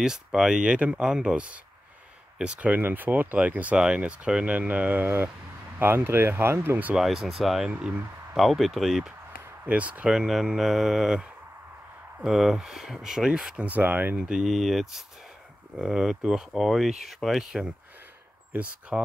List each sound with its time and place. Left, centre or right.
0.0 s speech: centre; by 7.0 s right
7.0 s speech: centre
7.7 s speech: centre
8.4 s speech: centre
9.7 s speech: centre
10.1 s speech: centre
13.7 s speech: right
14.5 s speech: centre